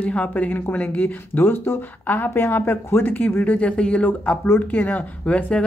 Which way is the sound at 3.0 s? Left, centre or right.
Left.